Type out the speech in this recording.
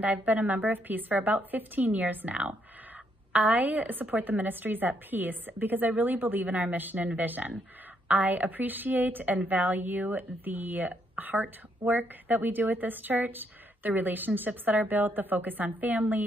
I've been a member of Peace for about 15 years now. I support the ministries at Peace because I really believe in our mission and vision. I appreciate and value the heart work that we do at this church, the relationships that are built, the focus on family.